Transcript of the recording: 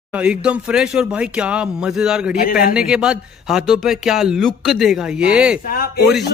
एकदम फ्रेश। और भाई क्या मजेदार घड़ी है, पहनने के बाद हाथों पे क्या लुक देगा ये।